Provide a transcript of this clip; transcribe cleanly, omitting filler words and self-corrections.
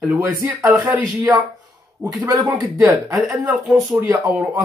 الوزير الخارجية، وكتب عليكم كذاب، على ان القنصليه أو.